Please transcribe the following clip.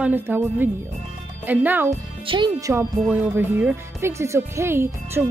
Finest Hour video. And now, Chain Chomp Boy over here thinks it's okay to